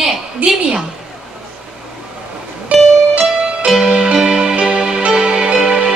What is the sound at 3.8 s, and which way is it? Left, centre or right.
Music, right.